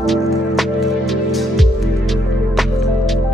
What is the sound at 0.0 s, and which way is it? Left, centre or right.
Music, centre.